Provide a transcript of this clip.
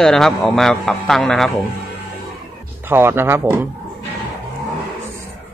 นะครับ ออกมาปรับตั้งนะครับผม ถอดนะครับผม